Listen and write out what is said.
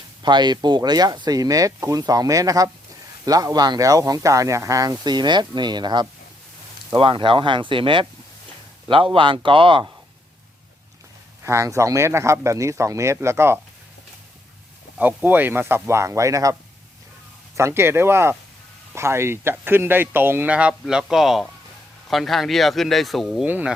ไผ่ปลูกระยะ 4 เมตรคูณ 2 เมตรนะครับ ระหว่างแถวของจ่าเนี่ยห่าง 4 เมตรนี่นะครับ ระหว่างแถวห่าง 4 เมตร ระหว่างกอ ห่าง 2 เมตรนะครับ แบบนี้ 2 เมตร แล้วก็ เอากล้วยมาสับหว่างไว้นะครับ สังเกตได้ว่า ไผ่จะขึ้นได้ตรงนะครับ แล้วก็ ค่อนข้างที่จะขึ้นได้สูงนะ